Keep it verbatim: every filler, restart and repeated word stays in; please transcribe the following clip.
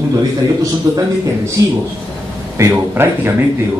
Punto de vista y otros son totalmente agresivos, pero prácticamente.